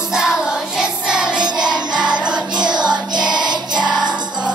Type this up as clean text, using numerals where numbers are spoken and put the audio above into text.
Stalo, že se lidem narodilo dieťatko.